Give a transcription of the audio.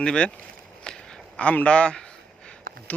নেবেন। আমরা।